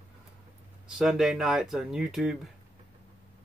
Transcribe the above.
Sunday nights on YouTube.